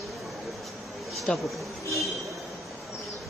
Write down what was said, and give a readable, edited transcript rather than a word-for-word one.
Stop.